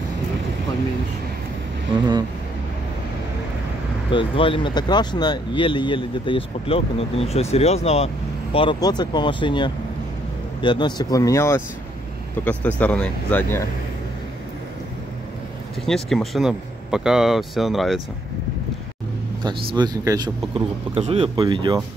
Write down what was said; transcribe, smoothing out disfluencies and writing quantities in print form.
Уже тут поменьше. Угу. То есть два элемента крашено, еле-еле где-то есть шпаклевка, но это ничего серьезного. Пару коцок по машине. И одно стекло менялось, только с той стороны, заднее. Технически машина пока все нравится. Так, сейчас быстренько еще по кругу покажу ее по видео.